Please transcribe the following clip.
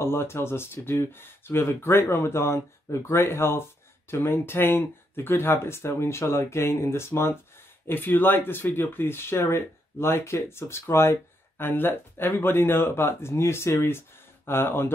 Allah tells us to do. So we have a great Ramadan, we have great health to maintain the good habits that we inshallah gain in this month. If you like this video, please share it, like it, subscribe, and let everybody know about this new series on.